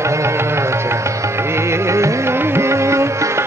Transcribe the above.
जाए।